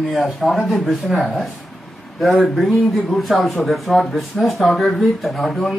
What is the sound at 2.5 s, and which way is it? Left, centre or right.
Speech, centre.